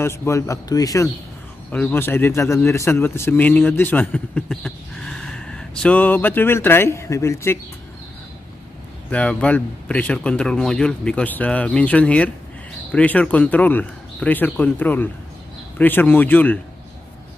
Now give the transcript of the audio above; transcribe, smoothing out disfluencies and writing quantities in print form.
Valve actuation. Almost I did not understand what is the meaning of this one. So, but we will try. We will check the valve pressure control module because mentioned here pressure control, pressure module.